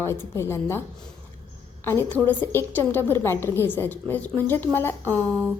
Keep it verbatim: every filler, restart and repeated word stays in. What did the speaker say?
लावायचं पहिल्यांदा आणि थोडंसं एक चमचाभर बॅटर घ्यायचं आहे, म्हणजे तुम्हाला.